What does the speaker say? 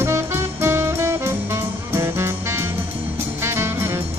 (no speech)